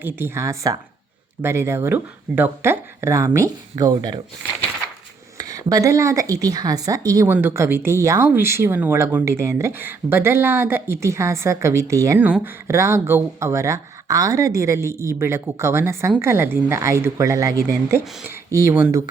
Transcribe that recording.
ಇತಿಹಾಸ ಬರೆದವರು ಡಾಕ್ಟರ್ ರಾಮೇಗೌಡರು. ಬದಲಾದ ಇತಿಹಾಸ ಈ ಒಂದು ಕವಿತೆ ಯಾವ ವಿಷಯವನ್ನು ಒಳಗೊಂಡಿದೆ ಅಂದರೆ, ಬದಲಾದ ಇತಿಹಾಸ ಕವಿತೆಯನ್ನು ರಾ ಗೌ ಅವರ ಆರದಿರಲಿ ಈ ಬೆಳಕು ಕವನ ಸಂಕಲನದಿಂದ ಆಯ್ದುಕೊಳ್ಳಲಾಗಿದೆ ಅಂತೆ. ಈ ಒಂದು.